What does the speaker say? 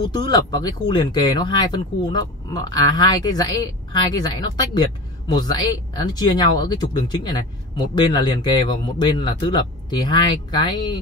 Tứ Lập và cái khu liền kề nó hai phân khu, nó hai cái dãy nó tách biệt, một dãy nó chia nhau ở cái trục đường chính này này, một bên là liền kề và một bên là tứ lập. Thì hai cái.